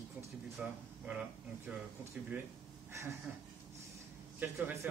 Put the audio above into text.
Contribuent pas. Voilà, donc contribuez. Quelques références.